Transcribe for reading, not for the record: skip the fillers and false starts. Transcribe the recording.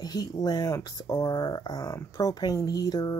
Heat lamps or propane heaters.